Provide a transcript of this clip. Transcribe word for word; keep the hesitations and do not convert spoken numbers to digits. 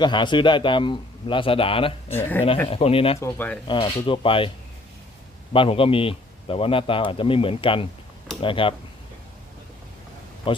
ก็หาซื้อได้ตามลาซาด้านะเนี่ยนะพวกนี้นะ ทั่วไป อ่าทั่วๆไป บ้านผมก็มี แต่ว่าหน้าตาอาจจะไม่เหมือนกันนะครับ เพราะ